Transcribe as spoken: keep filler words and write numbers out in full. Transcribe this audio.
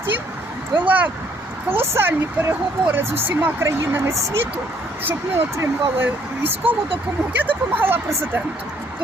Вела колосальні переговори з усіма країнами світу, щоб ми отримували військову допомогу. Я допомагала президенту.